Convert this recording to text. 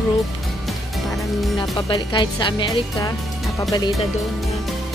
Europe, parang napabalik kahit sa Amerika, napabalita doon na.